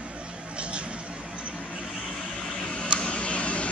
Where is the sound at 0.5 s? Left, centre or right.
Right.